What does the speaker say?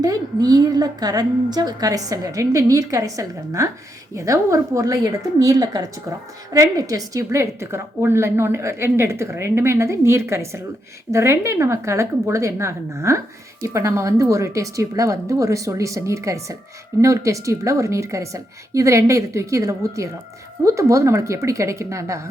நீரில் கரைஞ்ச கரைசல், ரெண்டு நீர் கரைசல்கள்னால் ஏதோ ஒரு பொருளை எடுத்து நீரில் கரைச்சிக்கிறோம். ரெண்டு டெஸ்ட் டியூப்பில் எடுத்துக்கிறோம். ஒன்றில் இன்னொன்று ரெண்டு எடுத்துக்கிறோம். ரெண்டுமே என்னது? நீர் கரைசல். இந்த ரெண்டையும் நம்ம கலக்கும் பொழுது என்ன ஆகுன்னா, இப்போ நம்ம வந்து ஒரு டெஸ்ட் டியூப்பில் வந்து ஒரு சொல்யூஷன் நீர் கரைசல், இன்னொரு டெஸ்ட் டியூப்பில் ஒரு நீர் கரைசல், இது ரெண்டையும் இதை தூக்கி இதில் ஊற்றிடுறோம். ஊற்றும் போது நம்மளுக்கு எப்படி கிடைக்குன்னா,